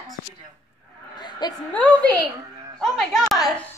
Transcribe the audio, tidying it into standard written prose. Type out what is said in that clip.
It's moving! Oh my gosh!